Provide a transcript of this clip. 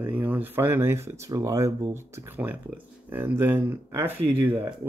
You know, find a knife that's reliable to clamp with. And then after you do that,